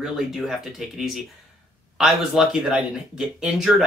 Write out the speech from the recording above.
Really do have to take it easy. I was lucky that I didn't get injured.